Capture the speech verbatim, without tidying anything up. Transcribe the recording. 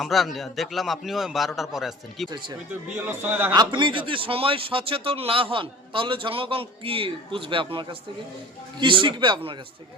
আমরা দেখলাম আপনিও বারোটার পরে আসছেন, কি? আপনি যদি সময় সচেতন না হন, তাহলে জনগণ কি বুঝবে আপনার কাছ থেকে, কি শিখবে আপনার কাছ থেকে?